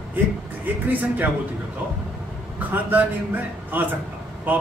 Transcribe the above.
एक रीजन क्या बोलती तो खानदानी में आ सकता।